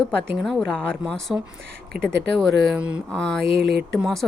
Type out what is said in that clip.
பார்த்திங்கன்னா ஒரு 6 மாதம், கிட்டத்தட்ட ஒரு 7-8 மாதம்.